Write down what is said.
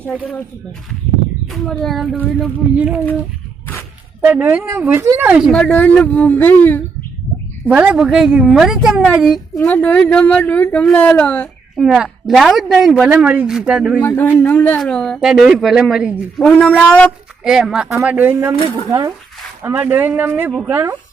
મારે ડોહીને પૂછી રહ્યો. તો ડોહીને ભૂસી નાખ્યું. મારા ડોહીને ભૂંગાઈ ગયું. ભલે ભૂખાઈ ગયું, મરી કેમ ના જી? મારા ડોહી નમ લાવેલો હવે. ના, લાવું જ નહીં, ભલે મરી ગઈ તાર ડોહી. મારા ડોહી નમ લાવેલો હવે. તાર ડોહી ભલે મરી ગઈ. બહુ નામ લાવેલો. એ આમાં ડોહી નામ નહીં ભૂખાણું, આમાં ડોહી નામ નહીં ભૂખાણું.